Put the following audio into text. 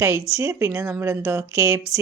കഴിച്ച് പിന്നെ നമ്മളെന്തോ KFC.